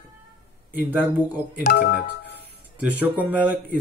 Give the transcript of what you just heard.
In dagboek op internet. De chocomelk is.